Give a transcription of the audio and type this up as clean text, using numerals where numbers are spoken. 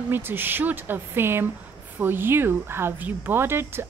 Me to shoot a film for you. Have you bothered to